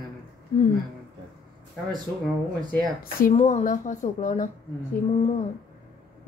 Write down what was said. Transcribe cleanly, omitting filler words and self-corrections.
อืม ถ้ามันสุกแล้วโอ้ยแซ่บ สีม่วงเนาะพอสุกแล้วเนาะ สีม่วงม่วง